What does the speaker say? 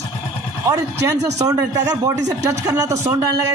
और चैन से साउंड रहता है, अगर बॉडी से टच करना तो साउंड आने लगा।